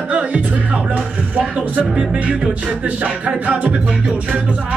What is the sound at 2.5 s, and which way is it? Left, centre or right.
Music, right.